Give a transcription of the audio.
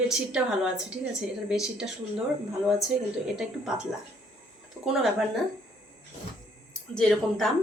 বেডশিটটা ভালো আছে, ঠিক আছে, এটার বেডশিটটা সুন্দর ভালো আছে, কিন্তু এটা একটু পাতলা, তো কোনো ব্যাপার না, যেরকম দাম।